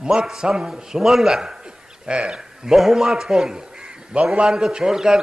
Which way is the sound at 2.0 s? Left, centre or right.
Centre.